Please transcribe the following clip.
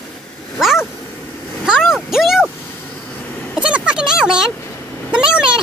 Well, Carl, do you? It's in the fucking mail, man. The mailman.